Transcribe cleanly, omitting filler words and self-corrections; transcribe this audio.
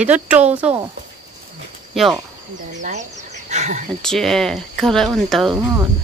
Tôi trô sao? Yo. Chị, cái này ổn tự.